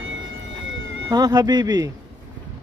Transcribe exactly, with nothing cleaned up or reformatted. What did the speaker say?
हाँ हबीबी।